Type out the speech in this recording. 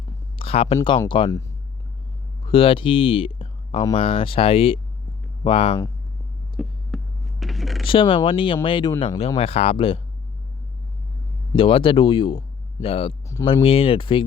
Craft เป็นกล่องก่อน เพื่อที่เอามาใช้ วาง เชื่อไหมว่านี่ยังไม่ได้ดูหนังเรื่อง Minecraft เลย เดี๋ยวว่าจะดูอยู่ เดี๋ยวมันมี Netflix.